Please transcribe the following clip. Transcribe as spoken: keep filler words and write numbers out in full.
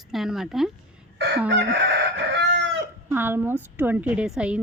అనమాట. Almost twenty days అయింది.